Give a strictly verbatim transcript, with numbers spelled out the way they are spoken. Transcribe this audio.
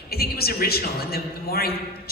I think it was original, and the, the more I